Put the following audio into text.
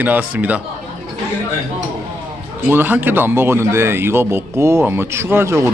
나왔습니다. 오늘 한 끼도 안 먹었는데 이거 먹고 아마 추가적으로.